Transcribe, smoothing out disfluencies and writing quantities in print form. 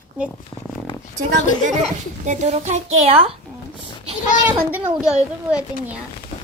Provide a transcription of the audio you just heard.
네. 제가 문제를 내도록 할게요. 카메라 건드면 우리 얼굴 보여주니야.